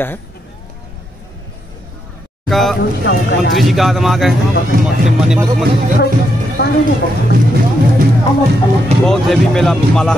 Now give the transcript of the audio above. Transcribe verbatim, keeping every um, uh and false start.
है का मंत्री जी का आदम आ गए हैं, माननीय मुख्यमंत्री का। बहुत हैवी मेला माला।